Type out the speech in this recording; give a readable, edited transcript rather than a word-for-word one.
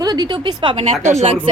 দ্বিতীয় পিস পাবেন, এত।